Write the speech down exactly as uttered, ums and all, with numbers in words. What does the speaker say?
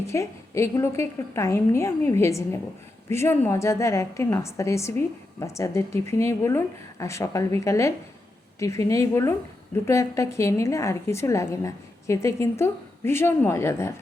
রেখে এগুলোকে একটু টাইম নিয়ে আমি ভেজে নেব। ভীষণ মজাদার একটি নাস্তা রেসিপি, বাচ্চাদের টিফিনেই বলুন আর সকাল বিকালের টিফিনেই বলুন, দুটো একটা খেয়ে নিলে আর কিছু লাগে না, খেতে কিন্তু ভীষণ মজাদার।